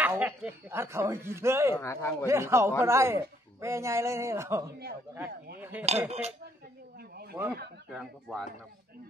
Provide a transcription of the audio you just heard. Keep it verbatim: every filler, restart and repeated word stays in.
เอาอัดเขาให้กินเลย หาทางไว้ เฮ้ยเราก็ได้แม่ใหญ่เลยนี่เรา แกงผักหวานครับ